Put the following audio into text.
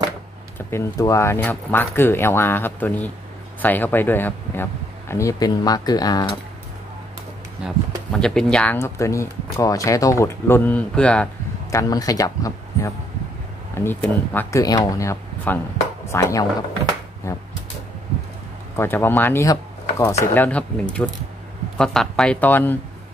จะเป็นตัวนี้ครับ marker LR ครับตัวนี้ใส่เข้าไปด้วยครับนะครับ อันนี้เป็น marker R ครับ นะครับ มันจะเป็นยางครับตัวนี้ก็ใช้ท่อหดลนเพื่อกันมันขยับครับนะครับ อันนี้เป็น marker L นะครับ ฝั่งสาย L ครับนะครับ ก็จะประมาณนี้ครับ ก็เสร็จแล้วนะครับ1ชุด ก็ตัดไปตอน